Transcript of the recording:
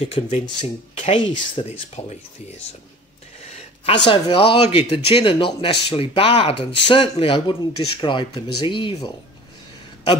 A convincing case that it's polytheism. As I've argued, the jinn are not necessarily bad, and certainly I wouldn't describe them as evil. A